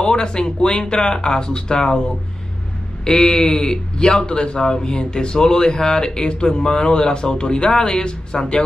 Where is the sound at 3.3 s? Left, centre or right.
Centre.